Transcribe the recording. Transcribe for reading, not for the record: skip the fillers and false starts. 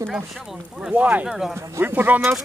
Why? We put it on this.